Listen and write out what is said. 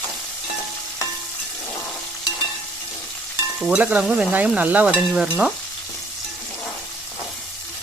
உருளைக்கிழங்கும் வெங்காயம் நல்லா வதங்கி வரணும்.